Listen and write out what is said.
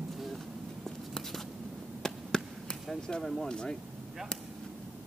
10-7-1, right? Yep.